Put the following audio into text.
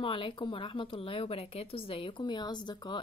عليكم ورحمة الله وبركاته. ازيكم يا أصدقائي؟